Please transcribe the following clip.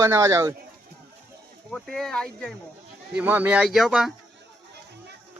બનાવવા જાવ? પોતે આવી જ જાય મો. એમાં મેં આવી ગયો પા.